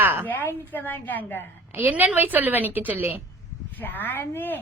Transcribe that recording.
ஏன் நிக்க மாட்டாங்க? என்னன்னு போய் சொல்லுவேன் நிக்க சொல்லி? சாமி.